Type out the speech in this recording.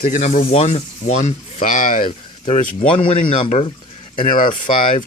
Ticket number 115. There is one winning number, and there are 5